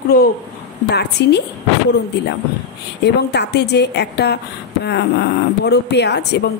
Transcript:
টুকরো দারচিনি ফোড়ন দিলাম এবং তাতে যে একটা বড় পেঁয়াজ এবং